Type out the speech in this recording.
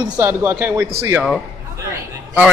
Decide to go. I can't wait to see y'all. All right.